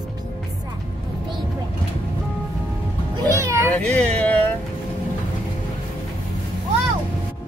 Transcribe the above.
Pizza, my favorite. We're here. We're here. Whoa!